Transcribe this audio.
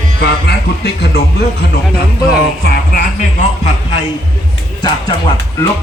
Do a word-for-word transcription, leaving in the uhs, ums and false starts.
ฝากร้านคุณติ๊กขนมเบื้องขนมถังทองฝากร้านแม่เงาะผัดไทย จากจังหวัดลพ